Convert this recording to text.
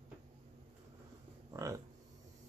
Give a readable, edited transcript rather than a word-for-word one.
All right.